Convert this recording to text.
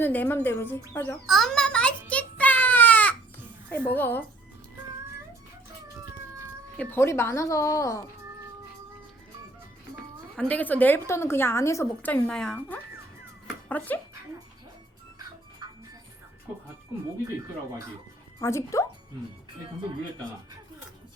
내 맘대로지. 맞아. 엄마 맛있겠다. 빨리 먹어. 이게 벌이 많아서 안 되겠어. 내일부터는 그냥 안에서 먹자, 유나야. 응? 알았지? 그 가끔 모기도 있더라고 아직. 아직도? 응. 근데 전부 물렸잖아.